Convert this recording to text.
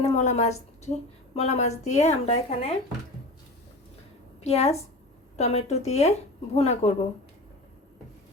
মলা মাছ দিয়ে আমরা এখানে পেঁয়াজ টমেটো দিয়ে ভুনা করব।